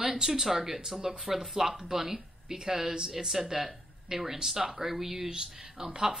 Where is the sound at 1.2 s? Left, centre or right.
Centre.